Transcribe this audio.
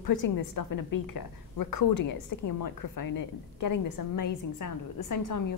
Putting this stuff in a beaker, recording it, sticking a microphone in, getting this amazing sound. At the same time, you're